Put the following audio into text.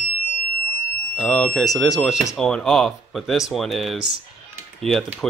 Oh, okay, so this one's just on off, but this one is you have to push.